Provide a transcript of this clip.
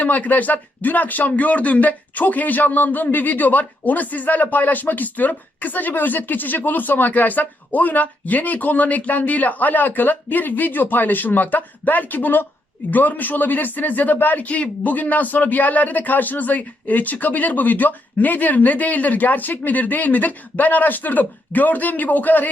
Arkadaşlar, dün akşam gördüğümde çok heyecanlandığım bir video var. Onu sizlerle paylaşmak istiyorum. Kısaca bir özet geçecek olursam arkadaşlar, oyuna yeni ikonların eklendiğiyle alakalı bir video paylaşılmakta. Belki bunu görmüş olabilirsiniz ya da belki bugünden sonra bir yerlerde de karşınıza çıkabilir bu video. Nedir, ne değildir, gerçek midir, değil midir? Ben araştırdım. Gördüğüm gibi o kadar